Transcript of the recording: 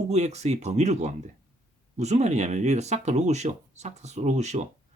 X의 범위를 구하면 돼. 무슨 말이냐면 여기다 싹 다 로그 씌워. 싹 다 로그 씌워.